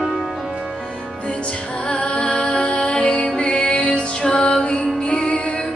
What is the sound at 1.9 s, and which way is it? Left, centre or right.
Music, left.